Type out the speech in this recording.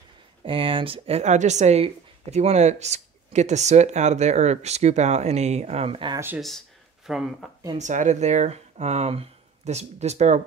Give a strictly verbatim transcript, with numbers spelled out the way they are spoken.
And I just say, if you wanna get the soot out of there or scoop out any um, ashes from inside of there, um, this, this barrel